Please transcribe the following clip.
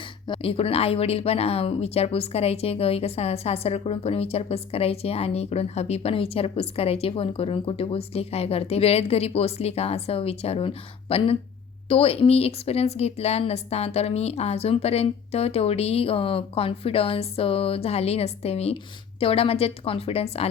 इकडून आईवडील पण विचारपूस करायचे, इकडं सासरकडून पण विचारपूस करायचे आणि इकडून हबी पण विचारपूस करायचे फोन करून, कुठे पोचली, काय करते, वेळेत घरी पोचली का असं विचारून. पण तो मी एक्सपिरियन्स घेतला नसता तर मी अजूनपर्यंत तेवढी कॉन्फिडन्स झाली नसते. मी तेवढा माझ्यात कॉन्फिडन्स आला.